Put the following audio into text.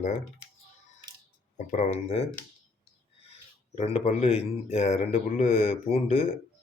அப்புறம் வந்து 2 பல்லு பூண்டு.